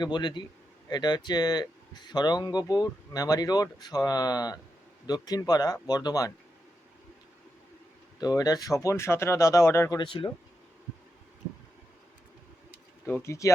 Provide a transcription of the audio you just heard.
বলে দিই, এটা হচ্ছে সরঙ্গপুর মেমারি রোড, দক্ষিণপাড়া, বর্ধমান। তো এটা স্বপন সাঁতরা দাদা অর্ডার করেছিল। তো কী কী